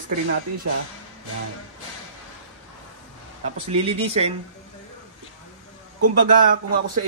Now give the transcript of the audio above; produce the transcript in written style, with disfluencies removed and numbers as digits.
Screen natin siya. Yan. Tapos lilinisin. Kumbaga, kung ako sa